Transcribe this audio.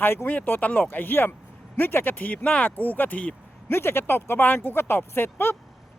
ทยกูไม่ใช่ตัวตลกไอ้เหี้ยนึกอยากจะถีบหน้ากูก็ถีบ นึกอยากจะตบกระบาลกูก็ตบเสร็จปุ๊บ